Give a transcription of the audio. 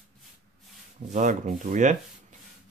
Zagruntuję.